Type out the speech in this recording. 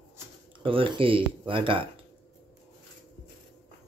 Riki Ragat.